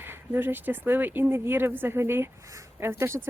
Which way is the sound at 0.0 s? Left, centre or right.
Right.